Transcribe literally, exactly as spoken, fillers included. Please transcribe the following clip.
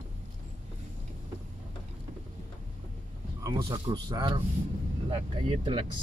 Vamos a cruzar la calle Tlax.